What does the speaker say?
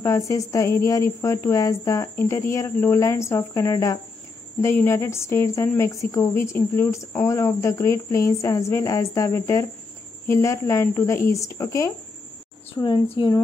Encompasses the area referred to as the interior lowlands of Canada, the United States and Mexico, which includes all of the Great Plains as well as the wetter, hiller land to the east. Okay, students, you know.